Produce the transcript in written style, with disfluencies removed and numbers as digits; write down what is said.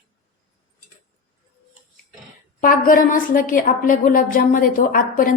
पाक गरम असला की आपल्या गुलाबजाममध्ये तो आतपर्यंत.